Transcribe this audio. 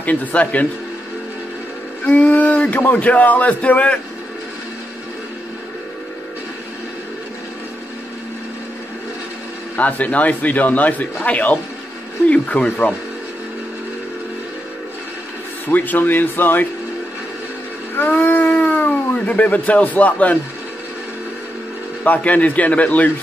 Into second. Ooh, come on, car, let's do it. That's it, nicely done, nicely. Hey up, where are you coming from? Switch on the inside. Ooh, a bit of a tail slap then. Back end is getting a bit loose.